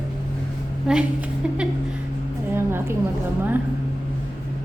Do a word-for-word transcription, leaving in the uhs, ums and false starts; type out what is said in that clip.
Ay, ang aking mag-ama.